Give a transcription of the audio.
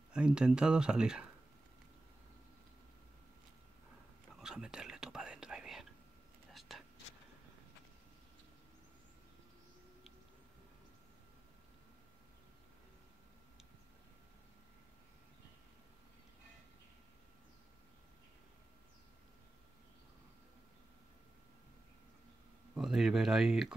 Ha intentado salir. Vamos a meterle todo para adentro ahí bien. Ya está. Podéis ver ahí.